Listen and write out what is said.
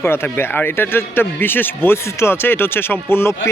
করা থাকবে। আর এটা একটা বিশেষ বৈশিষ্ট্য আছে, এটা হচ্ছে সম্পূর্ণ।